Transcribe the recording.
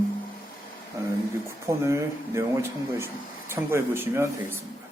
여기 쿠폰을 내용을 참고해 보시면 되겠습니다.